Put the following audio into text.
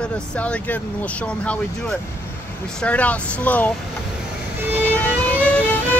Bit of Sally Good and we'll show them how we do it. We start out slow.